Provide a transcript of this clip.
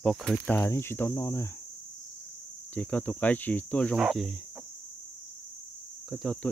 Pov khawv tas yeej tsis tau noj na. Ces koj tus qaib tsis tuaj zoo ces koj coj tuaj.